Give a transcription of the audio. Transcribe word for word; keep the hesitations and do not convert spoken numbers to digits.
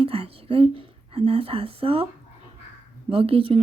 간식을 하나 사서 먹이주는.